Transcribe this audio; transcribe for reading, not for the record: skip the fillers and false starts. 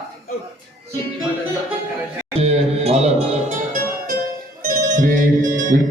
मालक श्री.